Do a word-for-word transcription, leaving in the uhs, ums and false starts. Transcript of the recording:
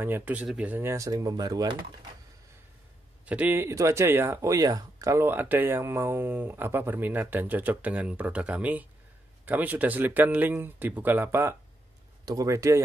Namanya dus itu biasanya sering pembaruan. Jadi itu aja ya. Oh ya, kalau ada yang mau apa berminat dan cocok dengan produk kami, kami sudah selipkan link di Bukalapak, Tokopedia.